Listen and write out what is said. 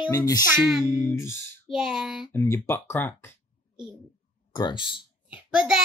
And in your shoes. Yeah. And your butt crack. Ew. Gross. But then.